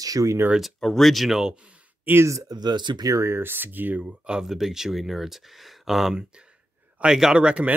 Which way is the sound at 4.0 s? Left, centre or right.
Right.